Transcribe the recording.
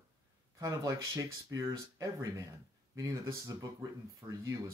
Kind of like Shakespeare's Everyman, meaning that this is a book written for you as